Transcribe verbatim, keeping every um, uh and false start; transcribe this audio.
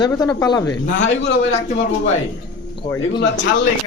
যাবে তো না পালাবে? না, এগুলো ভাই রাখতে পারবো ভাই। কয় এগুলা ছাড়লে।